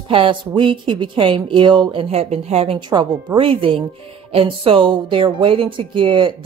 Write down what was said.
Past week, he became ill and had been having trouble breathing. And so they're waiting to get